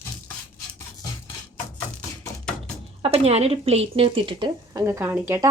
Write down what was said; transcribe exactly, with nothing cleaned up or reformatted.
അപ്പം ഞാനൊരു പ്ലേറ്റിനകത്ത് ഇട്ടിട്ട് അങ്ങ് കാണിക്കാം കേട്ടോ.